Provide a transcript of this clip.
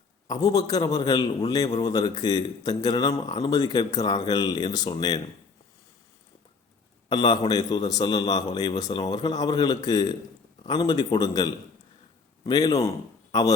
Abu Bakr அவர்கள் உள்ளே வருவதற்கு தங்களிடம் அனுமதி கேட்கிறார்கள் என்று சொன்னேன். அல்லாஹுடைய தூதர் ஸல்லல்லாஹு அலைஹி வஸல்லம் அவர்கள் அவர்களுக்கு அனுமதி கொடுங்கள், மேலும் அவர்